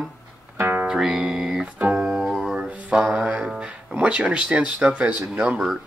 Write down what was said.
3, 4, 5. And once you understand stuff as a number,